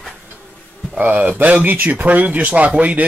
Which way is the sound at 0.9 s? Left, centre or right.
Right.